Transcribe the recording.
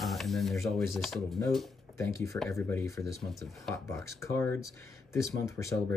And then there's always this little note. Thank you for everybody for this month of Hotbox cards. This month we're celebrating.